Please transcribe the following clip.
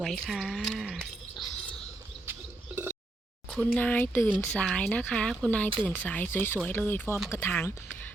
วยค่ะ คุณนายตื่นสายนะคะ คุณนายตื่นสายสวยๆเลยฟอร์มกระถาง